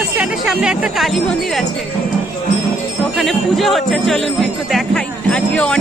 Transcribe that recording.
স্ট্যান্ডের সামনে একটা কালী মন্দির আছে, তো ওখানে পুজো হচ্ছে, চলুন একটু দেখাই। আজকে।